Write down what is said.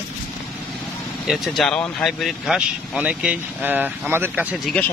এ হচ্ছে জারোয়ান হাইব্রিড ঘাস। অনেকেই আমাদের কাছে জিজ্ঞাসা।